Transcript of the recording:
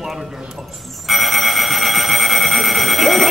Water.